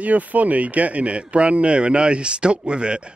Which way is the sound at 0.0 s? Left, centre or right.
Right.